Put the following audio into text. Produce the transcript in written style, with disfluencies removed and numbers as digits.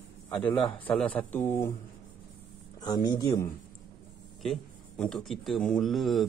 Adalah salah satu medium, okay, untuk kita mula.